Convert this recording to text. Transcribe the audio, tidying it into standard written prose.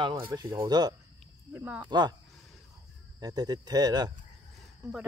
Peb sim haus xwb. Los, tes the the.